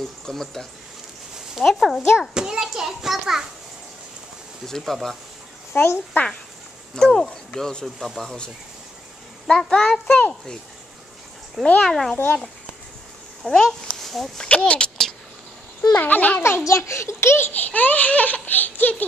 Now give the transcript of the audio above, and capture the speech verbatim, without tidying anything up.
¿Cómo estás? Eso yo. Mira que es papá. Yo soy papá. Soy pa. No, Tú. Yo soy papá José. Papá José. Sí. Mira, Mariana. ¿Ves? Es cierto. Mariana. ¿Qué? ¿Qué?